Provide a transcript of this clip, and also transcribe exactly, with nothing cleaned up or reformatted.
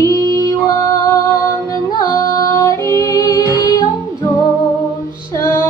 Iwang ang hari ang Diyos.